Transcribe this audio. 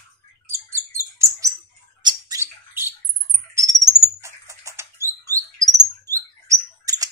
(no speech)